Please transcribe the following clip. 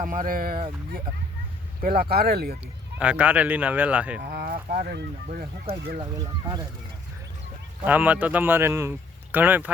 મારે પેલા કારેલી હતી. આ કારેલીના વેલા છે. હા, કારેલીના બધા સુકાઈ ગયેલા વેલા કારેલીના. આમાં તો તમારે ઘણો.